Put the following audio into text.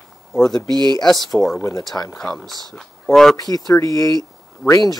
Or the BAS-4 when the time comes. Or our P-38 range